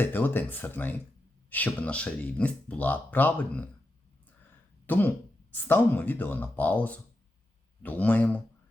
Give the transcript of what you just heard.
Один сірник, щоб наша рівність була правильною. Тому ставимо відео на паузу, думаємо.